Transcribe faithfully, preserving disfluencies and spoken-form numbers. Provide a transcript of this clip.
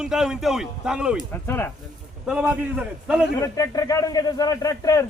काय होईल ते होईल, चांगलं होईल. चला. चला बाकीचे सगळे चला तिकडे. ट्रॅक्टर काढून घ्यायचं, चला ट्रॅक्टर.